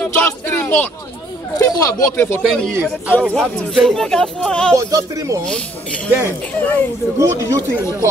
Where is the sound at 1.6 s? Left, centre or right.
Left.